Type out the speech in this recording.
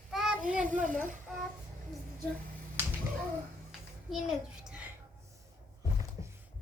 İnelim hemen. Hızlıca. Yine düştü.